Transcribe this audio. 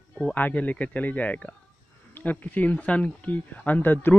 को आगे लेकर चले जाएगा। अगर किसी इंसान की अंदर दृढ़।